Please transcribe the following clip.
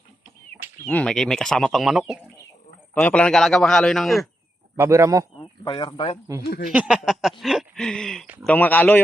May kasama pang manok. Oh. Ito yung pala nag-alaga mga kaloy ng baboy ramo. Bayar bayar. Ito mga kaloy.